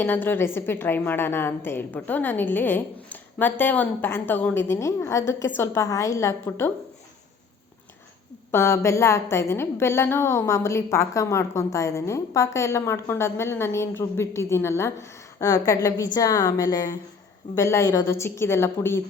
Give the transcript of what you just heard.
ಏನಾದರೂ recipe try ಮಾಡೋಣ ಅಂತ ಹೇಳ್ಬಿಟ್ಟು ನಾನಿಲ್ಲಿ ಮತ್ತೆ ಒಂದು ಪ್ಯಾನ್ ತೊಗೊಂಡಿದ್ದೀನಿ. ಅದಕ್ಕೆ ಸ್ವಲ್ಪ ಆಯಿಲ್ ಹಾಕ್ಬಿಟ್ಟು ಬೆಲ್ಲ ಹಾಕ್ತಾಯಿದ್ದೀನಿ. ಬೆಲ್ಲನೂ ಮಾಮೂಲಿ ಪಾಕ ಮಾಡ್ಕೊತಾ ಇದ್ದೀನಿ. ಪಾಕ ಎಲ್ಲ ಮಾಡ್ಕೊಂಡಾದ್ಮೇಲೆ ನಾನೇನು ರುಬ್ಬಿಟ್ಟಿದ್ದೀನಲ್ಲ ಕಡಲೆ ಬೀಜ, ಆಮೇಲೆ ಬೆಲ್ಲ ಇರೋದು ಚಿಕ್ಕಿದೆಲ್ಲ ಪುಡಿ.